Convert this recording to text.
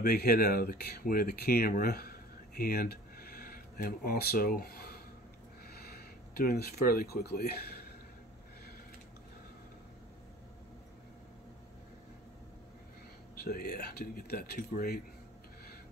Big head out of the way of the camera, and I am also doing this fairly quickly. So yeah, didn't get that too great.